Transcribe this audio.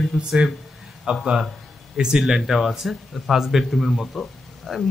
To same আপনার এসির লাইনটাও আছে ফার্স্ট বেডরুমের মতো।